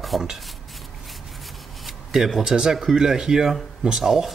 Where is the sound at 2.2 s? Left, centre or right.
Centre.